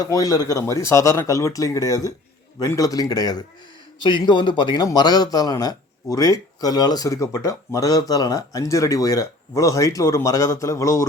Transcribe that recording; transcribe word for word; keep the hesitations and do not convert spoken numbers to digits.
கோயிலில் இருக்கிற மாதிரி சாதாரண கல்வெட்டுலையும் கிடையாது, வெண்கலத்துலையும் கிடையாது. ஸோ இங்கே வந்து பார்த்திங்கன்னா மரகதத்தாலான ஒரே கல்லால் செதுக்கப்பட்ட மரகதத்தாலான அஞ்சரை அடி உயர, இவ்வளோ ஹைட்டில் ஒரு மரகதத்தில் இவ்வளோ ஒரு.